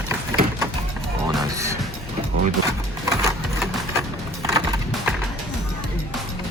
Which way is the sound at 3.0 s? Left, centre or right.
Centre.